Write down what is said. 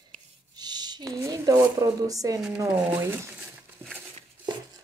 Și două produse noi.